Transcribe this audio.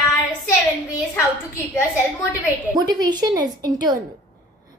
Are 7 ways how to keep yourself motivated. Motivation is internal.